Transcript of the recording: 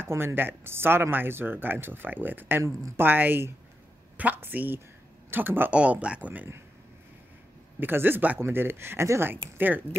Woman that Sodomizer got into a fight with, and by proxy, talking about all black women, because this black woman did it, and they're like,